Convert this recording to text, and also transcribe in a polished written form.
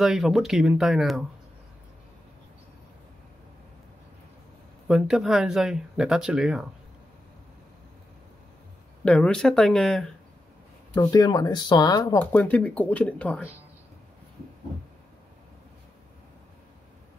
Giây vào bất kỳ bên tay nào. Bấm tiếp 2 giây để tắt trợ lý ảo. Để reset tai nghe, đầu tiên bạn hãy xóa hoặc quên thiết bị cũ trên điện thoại.